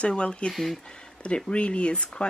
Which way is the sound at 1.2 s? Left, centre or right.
Left.